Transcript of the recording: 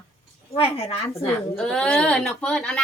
ไว้ให้ร้านซื้อ เออน้องเฟิร์นเอา